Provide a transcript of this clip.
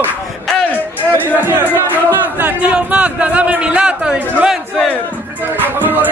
¡Ey! Magda, tío Magda, dame mi lata de influencer.